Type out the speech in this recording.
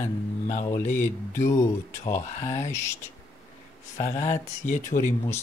مقاله 2 تا 8 فقط یه طوری.